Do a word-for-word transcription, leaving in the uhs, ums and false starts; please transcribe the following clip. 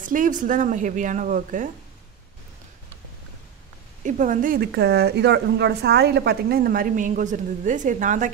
ஸ்லீவ்ஸில் தான் நம்ம ஹெவியான ஒர்க்கு. இப்போ வந்து இதுக்கு இதோட இவங்களோட சாரியில் பார்த்தீங்கன்னா இந்த மாதிரி மேங்கோஸ் இருந்தது. சரி, நான் தான்.